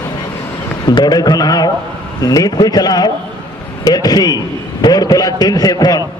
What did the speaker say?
दोड़े खन आओ नीत को चलाओ FC बोरतोला टीम से खन।